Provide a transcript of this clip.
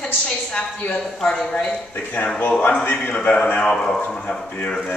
Can chase after you at the party, right? They can. Well, I'm leaving in about an hour, but I'll come and have a beer and then.